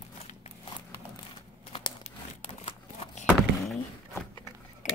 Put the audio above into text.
Okay.